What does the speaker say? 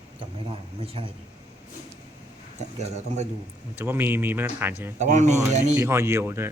จำไม่ได้ไม่ใช่แต่เดี๋ยวเราต้องไปดู แต่ว่ามีมาตรฐานใช่ไหม แต่ว่ามีอันนี้ ยี่ห้อเยลด้วย